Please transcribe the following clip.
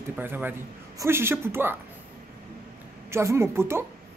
Par exemple, va dire, faut chercher pour toi. Tu as vu mon poteau?